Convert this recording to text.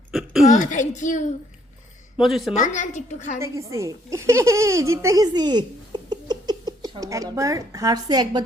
Thank you. মজা হয়েছে মা। আমি আন্টি একটু খান। জিতে গেছি, জিতে গেছি। একবার হারছে, একবার।